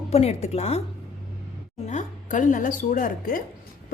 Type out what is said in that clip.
Cook பண்ணி எடுத்துக்கலாம். கல் நல்லா சூடாக இருக்குது. இப்போ